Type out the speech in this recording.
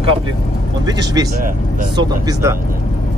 Капли. Вот видишь весь? Да, сотан пизда. Да.